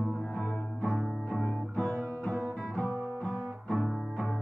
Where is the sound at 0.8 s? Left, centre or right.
Centre.